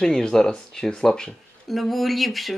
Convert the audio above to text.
Ніж зараз, чи слабше? Ну, було ліпше.